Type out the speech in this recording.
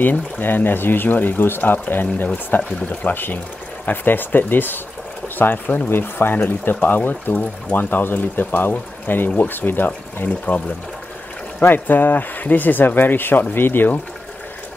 In, and as usual it goes up and they will start to do the flushing. I've tested this siphon with 500 liter per hour to 1000 liter per hour, and it works without any problem. Right, this is a very short video.